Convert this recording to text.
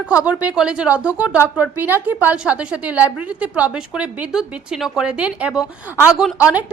খবর পেয়ে কলেজের অধ্যক্ষ ডক্টর পিনাকি পাল সাথে সাথে লাইব্রেরিতে প্রবেশ করে বিদ্যুৎ বিচ্ছিন্ন করে দেন এবং আগুন অনেকটা।